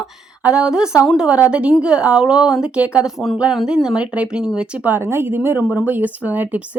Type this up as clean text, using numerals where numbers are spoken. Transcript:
அதாவது சவுண்டு வராத, ரிங்கு அவ்வளோ வந்து கேட்காத ஃபோனுக்குலாம் வந்து இந்த மாதிரி ட்ரை பண்ணி நீங்கள் வச்சு பாருங்கள். இதுவுமே ரொம்ப ரொம்ப யூஸ்ஃபுல்லான டிப்ஸ்.